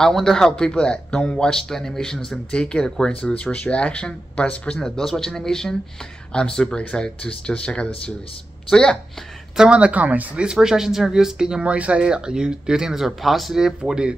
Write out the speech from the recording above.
I wonder how people that don't watch the animation is going to take it according to this first reaction. But as a person that does watch animation, I'm super excited to just check out this series. So yeah, tell me in the comments. Do these first reactions and reviews get you more excited? Do you think these are positive? What do